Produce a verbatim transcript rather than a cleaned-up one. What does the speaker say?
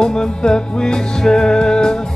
Moment that we share.